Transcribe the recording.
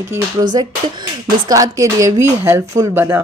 कि ये प्रोजेक्ट मिशकात के लिए भी हेल्पफुल बना।